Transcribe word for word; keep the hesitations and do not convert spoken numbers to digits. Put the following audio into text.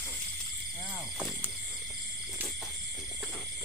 Wow.